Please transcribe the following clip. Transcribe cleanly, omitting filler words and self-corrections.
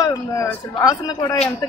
వాసన కూడా ఎంత.